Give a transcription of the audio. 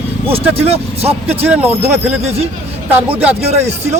Poster ছিল সবকে ছিঁড়ে নর্দমায় ফেলে দিয়েছি। তার মধ্যে আজকে ওরা এসেছিল।